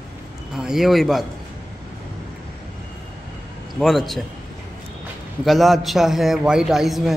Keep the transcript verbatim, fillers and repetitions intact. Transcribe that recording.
हाँ ये वही बात, बहुत अच्छा है। गला अच्छा है, वाइट आइज़ में।